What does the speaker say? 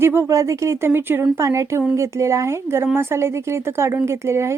भोपळा देखील इथं मी चिरून पाण्यात ठेवून घेतलेला आहे. गरम मसाले देखील इथं काढून घेतलेले आहे.